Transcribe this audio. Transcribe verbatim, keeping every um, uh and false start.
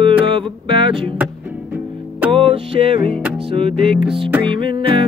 Love about you. Oh, share it so they could screaming out.